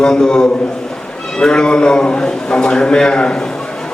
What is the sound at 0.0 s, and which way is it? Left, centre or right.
A man's voice, centre.